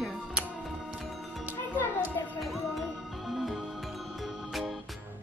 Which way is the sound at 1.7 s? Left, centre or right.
Left.